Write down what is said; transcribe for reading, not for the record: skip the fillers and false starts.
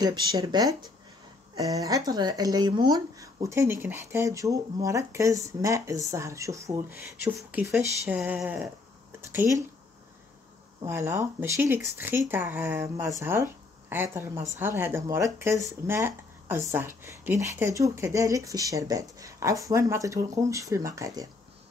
بالشربات، عطر الليمون، وتاني كنحتاجو مركز ماء الزهر. شوفوا كيفاش ثقيل، voilà، ماشي l'extrait تاع مازهر، عطر المزهر، هذا مركز ماء الزهر اللي نحتاجوه كذلك في الشربات. عفوا ما عطيته لكمش في المقادير.